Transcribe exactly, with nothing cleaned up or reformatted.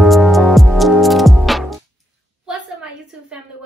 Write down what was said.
What's up, my YouTube family?